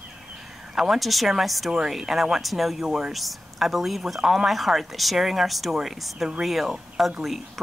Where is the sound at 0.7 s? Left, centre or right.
Centre.